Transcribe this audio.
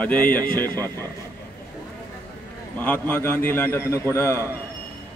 అదే ఈ అక్షయ పాత్ర. మహాత్మా గాంధీ లాంటి అతను కూడా.